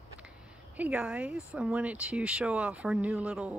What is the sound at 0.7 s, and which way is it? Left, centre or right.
Speech, centre.